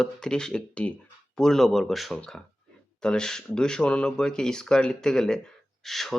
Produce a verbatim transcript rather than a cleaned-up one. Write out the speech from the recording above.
ছত্রিশ একটি পূর্ণবর্গ সংখ্যা। তাহলে দুইশো উননব্বইকে স্কোয়ার লিখতে গেলে।